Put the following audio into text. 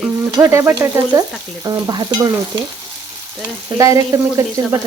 छोट्या बटाट्याचं भात बनवते. तर डायरेक्ट मी कच्चेच बटाटे.